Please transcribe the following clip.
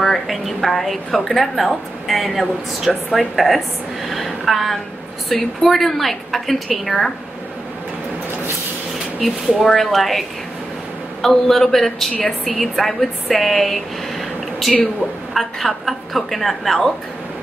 And you buy coconut milk, and it looks just like this. So you pour it in like a container. You pour like a little bit of chia seeds. I would say do a cup of coconut milk.